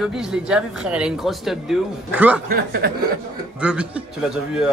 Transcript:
Dobby, je l'ai déjà vu, frère, il a une grosse teub de ouf. Quoi? Dobby? Tu l'as déjà vu?